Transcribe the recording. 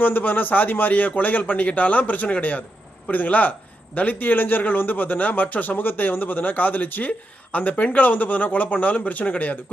வந்து பார்த்தீங்கன்னா சாதி மாறிய கொலைகள் பண்ணிக்கிட்டாலாம் பிரச்சனை கிடையாது. புரியுதுங்களா? தலித் இளைஞர்கள் வந்து பார்த்தீங்கன்னா மற்ற சமூகத்தை வந்து பார்த்தீங்கன்னா காதலிச்சு அந்த பெண்களை வந்து பார்த்தீங்கன்னா கொலை பண்ணாலும் பிரச்சனை கிடையாது.